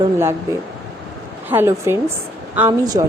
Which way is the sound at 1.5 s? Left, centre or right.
Centre.